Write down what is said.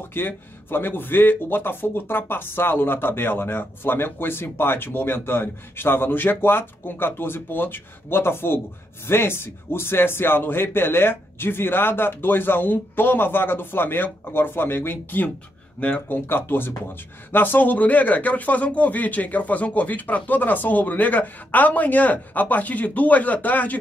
Porque o Flamengo vê o Botafogo ultrapassá-lo na tabela, né? O Flamengo, com esse empate momentâneo, estava no G4 com 14 pontos. O Botafogo vence o CSA no Rei Pelé, de virada 2-1, toma a vaga do Flamengo. Agora o Flamengo em quinto, né, com 14 pontos. Nação Rubro-Negra, quero te fazer um convite, hein? Quero fazer um convite para toda a nação rubro-negra amanhã, a partir de 2 da tarde.